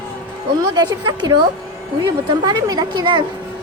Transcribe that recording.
몸무게 14kg, 95.8입니다. 키는.